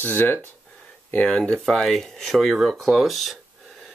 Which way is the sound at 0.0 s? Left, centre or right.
Left.